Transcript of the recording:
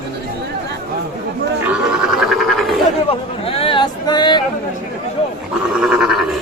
আস্তে।